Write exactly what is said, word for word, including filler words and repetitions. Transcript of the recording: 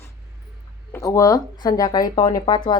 व संध्याकाळी पावणे पाच वाज.